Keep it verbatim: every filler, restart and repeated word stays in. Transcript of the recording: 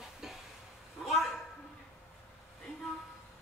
What? No.